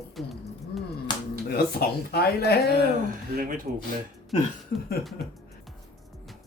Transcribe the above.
เหลือสองไพ่แล้ว เลือกไม่ถูกเลย